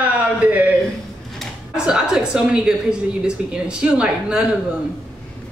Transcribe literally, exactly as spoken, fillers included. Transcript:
I'm dead. So I took so many good pictures of you this weekend, and she don't like none of them.